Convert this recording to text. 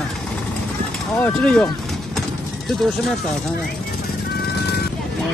哦，这里有，这都是卖早餐的。